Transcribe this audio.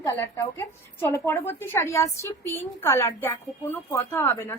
কালারটা। ওকে, চলো পরবর্তী শাড়ি আসছি, পিঙ্ক কালার। দেখো কোনো কথা হবে না।